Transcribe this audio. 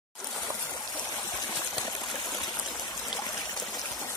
(no speech)